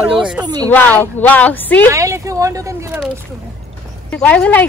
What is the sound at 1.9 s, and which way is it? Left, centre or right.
Speech, centre.